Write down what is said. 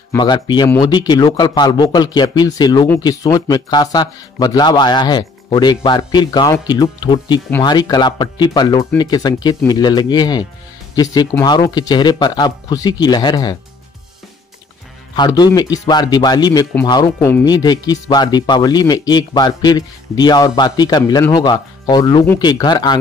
मगर पीएम मोदी के local for vocal की अपील से लोगों की सोच में खासा बदलाव आया है और एक बार फिर गांव की लुप्त होती कुम्हारी कला पट्टी पर लौटने के संकेत मिलने लगे हैं, जिससे कुम्हारों के चेहरे पर अब खुशी की लहर है। हरदोई में इस बार दिवाली में कुम्हारों को उम्मीद है कि इस बार दीपावली में एक बार फिर दिया और बाती का मिलन होगा और लोगों के घर।